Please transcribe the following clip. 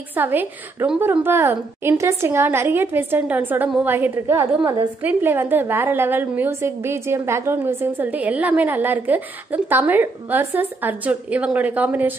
வீக்ஸாவே ரொம்ப ரொம்ப இன்ட்ரெஸ்டிங்காக நிறைய ட்விஸ்ட் அண்ட் டர்ன்ஸோட மூவ் ஆகிட்டு இருக்கு. அதுவும் அந்த ஸ்க்ரீன் பிளே வந்து வேற level, music, BGM, background மியூசிக்னு சொல்லிட்டு எல்லாமே நல்லா இருக்கு. அதுவும் தமிழ் வர்சஸ் அர்ஜுன் இவங்களுடைய காம்பினேஷன்.